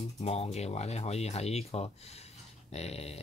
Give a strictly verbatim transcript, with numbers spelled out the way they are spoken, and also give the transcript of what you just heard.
望嘅話咧，可以喺呢個誒。